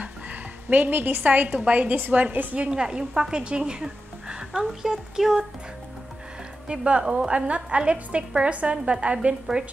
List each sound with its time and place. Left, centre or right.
0.0 s a woman's voice: right
2.0 s a woman's voice: right
2.7 s speech: centre
4.5 s speech: centre
6.7 s a woman's voice: right